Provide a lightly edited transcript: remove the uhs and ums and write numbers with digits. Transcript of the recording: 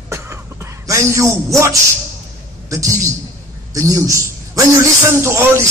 When you watch the TV, the news, when you listen to all these